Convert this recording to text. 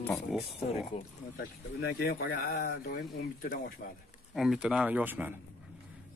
Oho. 18 ta. Undan keyin qolgan har doim 11 tadan oshmadi. 11 tadan oshmadi.